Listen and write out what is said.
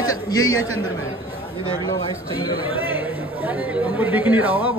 यही है चंद्र महल, ये देख लो गाइस चंद्र महल, तुमको दिख नहीं रहा होगा।